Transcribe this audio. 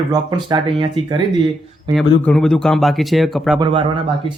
Blog પણ start અહીંયાથી કરી દઈએ. અહીંયા બધું ઘણું બધું કામ બાકી છે, કપડાં પણ વારવાના બાકી છે.